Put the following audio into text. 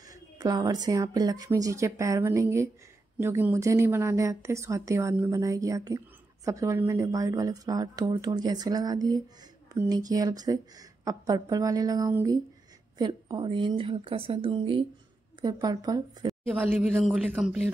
Flower से यहाँ पे लक्ष्मी जी के पैर बनेंगे, जो कि मुझे नहीं बनाने आते, स्वाति बाद में बनाएगी आके। सबसे पहले मैंने वाइट वाले फ्लावर तोड़ तोड़ के ऐसे लगा दिए पुन्नी की हेल्प से। अब पर्पल वाले लगाऊंगी, फिर ऑरेंज हल्का सा दूंगी, फिर पर्पल, फिर ये वाली भी रंगोली कंप्लीट।